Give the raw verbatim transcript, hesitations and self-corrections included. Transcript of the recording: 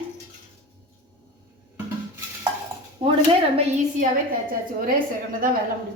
மூணுமே ரொம்ப ஈஸியாகவே தேய்ச்சாச்சு. ஒரே செகண்டு தான் வேலை முடிஞ்சு.